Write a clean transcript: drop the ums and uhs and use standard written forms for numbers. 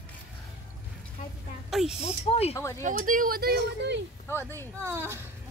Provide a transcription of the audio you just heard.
Hi, Tita. Ay! Mupoy! Hawa diyan. Hawa doy, hawa doy, hawa doy. Hawa doy. Ah.